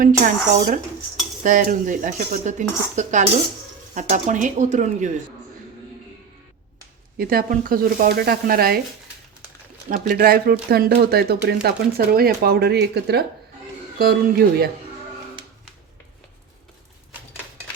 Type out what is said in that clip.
पण छान पावडर तयार होऊन जाईल. अशा पद्धतीने फक्त कालून आता आपण हे उतरून घेऊया. इथे आपण खजूर पावडर टाकणार आहे. आपले ड्रायफ्रूट थंड होत आहे तोपर्यंत आपण सर्व ह्या पावडरी एकत्र करून घेऊया.